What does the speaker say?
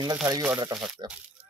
Single sari भी order कर सकते हो।